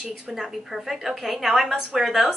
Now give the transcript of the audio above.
Cheeks would not be perfect. Okay, now I must wear those.